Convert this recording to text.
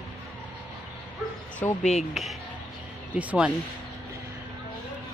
So big. This one.